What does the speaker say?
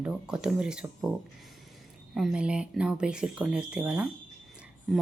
ಕೊತ್ತಂಬರಿ ಸೊಪ್ಪು, ಆಮೇಲೆ ನಾವು ಬೇಯಿಸಿಟ್ಕೊಂಡಿರ್ತೀವಲ್ಲ.